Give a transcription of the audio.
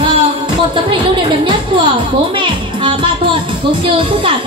Một tấm hình lưu niệm đẹp nhất của bố mẹ, ba Thuận cũng như tất cả.